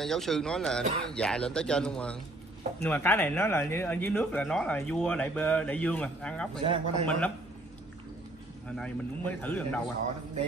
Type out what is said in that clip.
Giáo sư nói là nó dài lên tới trên luôn mà. Nhưng mà cái này nó là ở dưới nước là nó là vua đại dương à, ăn ốc này thông minh lắm. Hồi này mình cũng mới thử lần đầu à.